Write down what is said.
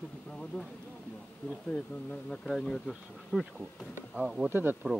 Эти провода переставить на крайнюю эту штучку, а вот этот провод.